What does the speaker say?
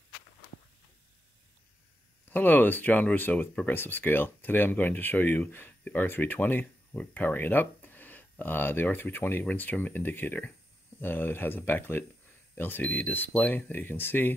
Hello, this is John Russo with Progressive Scale. Today I'm going to show you the R320. We're powering it up. The R320 Rinstrum indicator. It has a backlit LCD display that you can see.